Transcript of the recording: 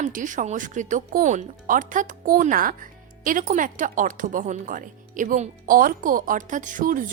নামটি সংস্কৃত কোণ অর্থাৎ কোনা এরকম একটা অর্থ বহন করে এবং অর্ক অর্থাৎ সূর্য।